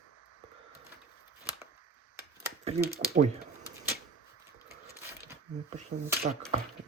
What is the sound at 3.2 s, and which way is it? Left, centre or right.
Speech, right.